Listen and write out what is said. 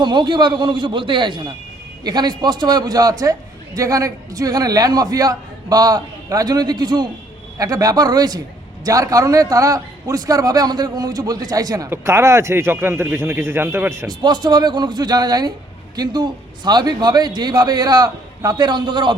মৌখিকভাবে কোনো কিছু বলতে চাইছে না। এখানে স্পষ্টভাবে বোঝা যাচ্ছে যে এখানে কিছু ল্যান্ড মাফিয়া বা রাজনৈতিক কিছু একটা ব্যাপার রয়েছে, যার কারণে তারা পরিষ্কারভাবে আমাদের কোনো কিছু বলতে চাইছে না। তো কারা আছে এই চক্রান্তের পেছনে, কিছু জানতে পারছেন? স্পষ্টভাবে কোনো কিছু জানা যায়নি, কিন্তু স্বাভাবিকভাবে যেইভাবে এরা রাতের অন্ধকারে।